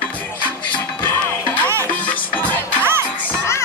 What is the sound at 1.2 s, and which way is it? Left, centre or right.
Music, centre.